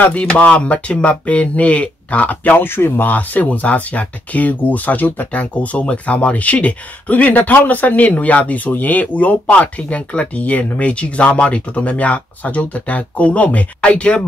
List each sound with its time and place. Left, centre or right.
0.0 s speech: left
2.6 s speech: left
5.3 s speech: left